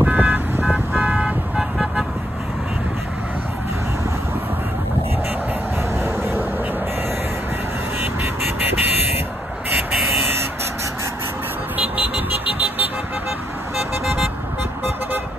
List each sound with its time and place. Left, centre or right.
0.0 s car alarm: right
1.0 s vehicle: centre
6.0 s vehicle: right
8.0 s vehicle: right
13.7 s vehicle: centre